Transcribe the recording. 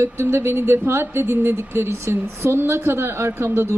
Döktüğümde beni defaatle dinledikleri için, sonuna kadar arkamda.